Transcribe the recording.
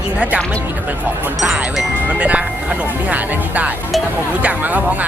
จริงถ้าจำไม่ผิดอะเป็นของคนใต้เว้ย มันเป็นขนมที่หาได้ที่ใต้ แต่ผมรู้จักมันก็เพราะงาน